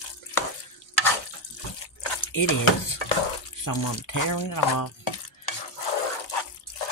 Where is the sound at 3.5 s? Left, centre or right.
Left.